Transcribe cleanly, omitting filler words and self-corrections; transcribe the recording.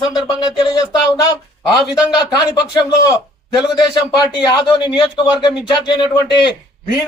సందర్భంగా తెలియజేస్తా ఉన్నాం. ఆ విధంగా కాని పక్షంలో తెలుగుదేశం పార్టీ ఆదోని నియోజకవర్గం ఇన్ఛార్జ్ అయినటువంటి